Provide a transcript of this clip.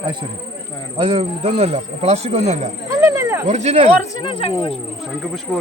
അത് ശരി. അത് ഇതൊന്നുമല്ല, പ്ലാസ്റ്റിക് ഒന്നുമല്ല, ഒറിജിനൽ. ഒറിജിനൽ ശംഖുപുഷ്പം. ശംഖുപുഷ്പം.